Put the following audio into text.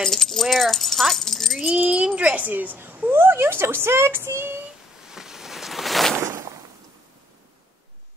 Wear hot green dresses. Ooh, you're so sexy.